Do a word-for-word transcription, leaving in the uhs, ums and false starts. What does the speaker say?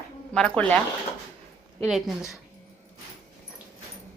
ಮರ ಕೊಡ್ಲ್ಯಾ? ಇಲ್ಲ ಐತಿ ನಿಂದ್ರ.